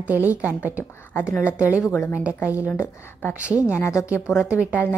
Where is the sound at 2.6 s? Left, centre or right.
Left.